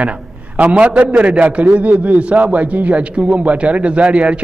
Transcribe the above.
Amma kaddara da kare zai zo ya sa bakin shi a cikin ruwan ba tare da zare harshen.